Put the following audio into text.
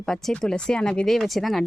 பச்சை துளசி, ஆனால் விதையை வச்சு தான்.